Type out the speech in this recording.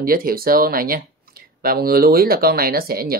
Giới thiệu sơ con này nha. Và mọi người lưu ý là con này nó sẽ nhận.